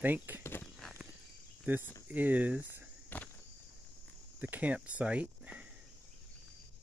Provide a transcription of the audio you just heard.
Think this is the campsite.